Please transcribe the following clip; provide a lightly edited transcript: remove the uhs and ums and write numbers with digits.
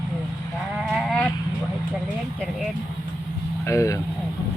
สาธุ ให้เจริญเจริญ เออ